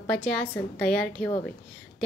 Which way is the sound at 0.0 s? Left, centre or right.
Centre.